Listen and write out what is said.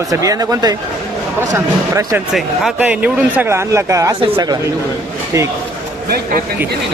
बियाणं कोणतं आहे? प्रशांत. प्रशांतचं आहे. हा काय निवडून सगळा आणला का असंच सगळा? ठीक, ओके.